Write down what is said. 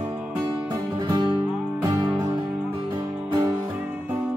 (no speech)